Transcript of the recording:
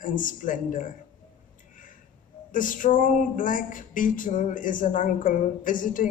And splendor. The strong black beetle is an uncle visiting.